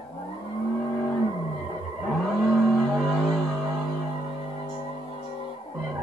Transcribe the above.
(no speech)